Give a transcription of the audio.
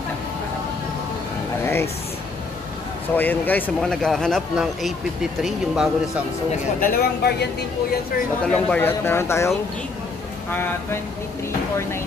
Nice. So ayan guys, sa mga naghahanap ng A53, yung bago ni Samsung. Yes po, dalawang variant din po yan, sir. So, dalawang variant. Meron tayong 23,499.